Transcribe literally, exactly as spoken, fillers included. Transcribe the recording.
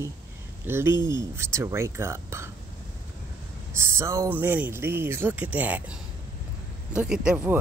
Leaves to rake up. So many leaves. Look at that. Look at the root.